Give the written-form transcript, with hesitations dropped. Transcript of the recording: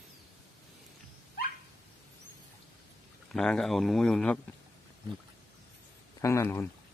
มาก็เอาหนูอยู่นะครับ ทั้งนั้นคน